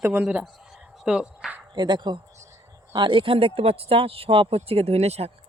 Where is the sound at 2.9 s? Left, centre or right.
Right.